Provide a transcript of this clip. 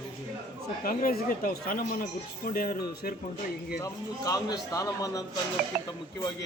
Sir, ಕಾಂಗ್ರೆಸ್ಗೆ ತಾವು ಸ್ಥಾನಮಾನ ಗುರುತಿಸ್ಕೊಂಡು ಏನಾದ್ರು ಸೇರ್ಕೊಂಡ್ರೆ ಹಿಂಗೆ? ನಮ್ಮ ಕಾಂಗ್ರೆಸ್ ಸ್ಥಾನಮಾನ ಅಂತ ಅನ್ನೋದಕ್ಕಿಂತ ಮುಖ್ಯವಾಗಿ.